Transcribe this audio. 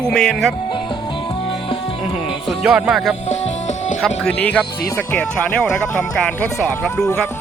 เมนครับ สุดยอดมากครับ ค่ำคืนนี้ครับศรีสะเกษ Channel นะครับทำการทดสอบครับดูครับ